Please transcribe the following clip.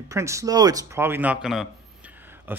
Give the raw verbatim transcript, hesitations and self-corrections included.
Print slow, it's probably not gonna